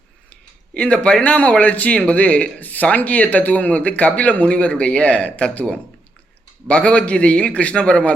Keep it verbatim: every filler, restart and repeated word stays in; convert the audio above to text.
இந்த பரிணாம வளர்ச்சி என்பது சாங்கிய தத்துவம் என்பது கபில முனிவருடைய தத்துவம். பகவத்கீதையில் கிருஷ்ண பரமாத்மா.